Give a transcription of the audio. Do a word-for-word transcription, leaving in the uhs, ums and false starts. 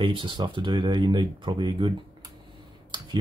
Heaps of stuff to do there. You need probably a good few.